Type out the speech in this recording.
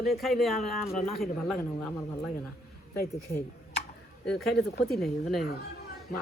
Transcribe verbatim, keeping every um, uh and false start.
খাইলে আমরা না খাইলে ভালো লাগে না, আমার ভালো লাগে না, তাই তো খাই। খাইলে তো ক্ষতি নেই মানে।